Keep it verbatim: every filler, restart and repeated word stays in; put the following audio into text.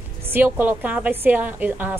Se eu colocar, vai ser a, a